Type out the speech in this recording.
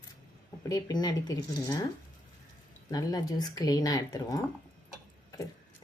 அப்படியே பின்னாடி திருப்பிடுங்க. நல்லா ஜூஸ் க்ளீனாக எடுத்துருவோம்.